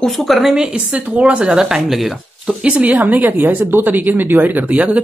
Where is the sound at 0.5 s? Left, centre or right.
Centre.